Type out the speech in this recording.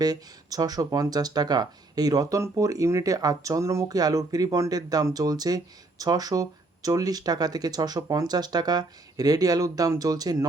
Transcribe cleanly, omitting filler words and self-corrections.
650 টাকা। এই রতনপুর ইউনিটে আজ চন্দ্রমুখী আলুর ফ্রি বন্ডের দাম চলছে 640 টাকা থেকে 650 টাকা। রেডি আলুর দাম চলছে।